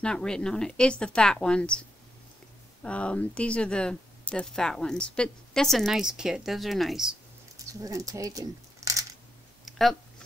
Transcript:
Not written on it. It's the fat ones. These are the fat ones. But that's a nice kit. Those are nice. So we're going to take and... Oh.